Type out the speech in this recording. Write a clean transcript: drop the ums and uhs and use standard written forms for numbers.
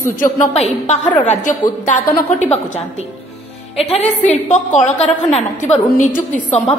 ସୁଯୋଗ ନ ପାଇ ବାହାର ରାଜ୍ୟକୁ ଦାଦନ ଖଟିବାକୁ ଯାଆନ୍ତି। ଏଠାରେ ଶିଳ୍ପ କଳକାରଖାନା ନଥିବାରୁ ନିଯୁକ୍ତି ସମ୍ଭାବନା।